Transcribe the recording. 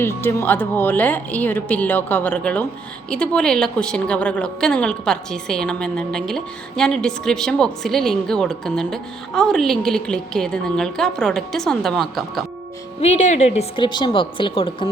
ക്വിൽറ്റും അതുപോലെ ഈ ഒരു പില്ലോ കവറുകളും ഇതുപോലെയുള്ള കുഷൻ കവറുകളൊക്കെ നിങ്ങൾക്ക് പർച്ചേസ് ചെയ്യണമെന്നുണ്ടെങ്കിൽ ഞാൻ ഡിസ്ക്രിപ്ഷൻ ബോക്സിൽ ലിങ്ക് കൊടുക്കുന്നുണ്ട്. ആ ഒരു ലിങ്കിൽ ക്ലിക്ക് ചെയ്ത് നിങ്ങൾക്ക് ആ പ്രോഡക്റ്റ് സ്വന്തമാക്കാം. വീഡിയോയുടെ ഡിസ്ക്രിപ്ഷൻ ബോക്സിൽ കൊടുക്കുന്ന.